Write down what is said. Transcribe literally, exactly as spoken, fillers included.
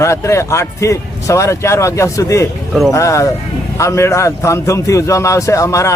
રાત્રે આઠથી સવારે ચાર વાગ્યા સુધી આ આ મેળા ધામધૂમથી ઉજવવામાં આવશે. અમારા.